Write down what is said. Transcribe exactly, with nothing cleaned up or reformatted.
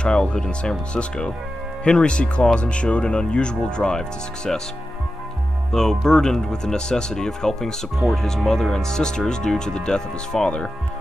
Childhood in San Francisco, Henry C. Clausen showed an unusual drive to success. Though burdened with the necessity of helping support his mother and sisters due to the death of his father,